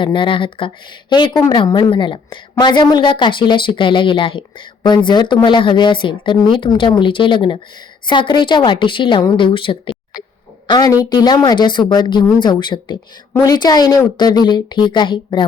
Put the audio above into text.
करणार आहात का? हे ऐकून ब्राह्मण म्हणाला, माझा मुलगा काशीला शिकायला गेला आहे, पण जर तुम्हाला हवे असेल तर मी तुमच्या मुलीचे लग्न साखरेच्या वाटीशी लावून देऊ शकते आणि तिला माझ्यासोबत घेऊन जाऊ शकते. मुलीच्या आईने उत्तर दिले, ठीक आहे.